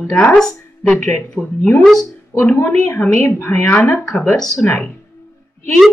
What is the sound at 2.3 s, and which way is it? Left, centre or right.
A woman's voice, left.